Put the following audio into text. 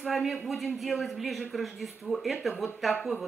С вами будем делать ближе к Рождеству. Это вот такой вот.